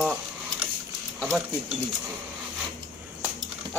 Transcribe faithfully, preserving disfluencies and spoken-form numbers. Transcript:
Abatid Iliso.